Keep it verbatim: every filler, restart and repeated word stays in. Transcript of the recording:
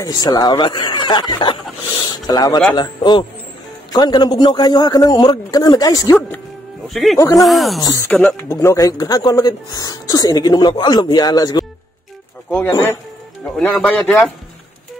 Ay, salamat. Salamat sala. Oh. Kuan kanang bugnaw kayo ha, kanang murag kanang nag-ice gyud. Oh, sige. Oh, kanang sus kana bugnaw kayo. Ganahan kuan lagi. Sus, inig-inom na ko. Alam ya ala siguro. Ako yan eh. Unya ang bayad ya.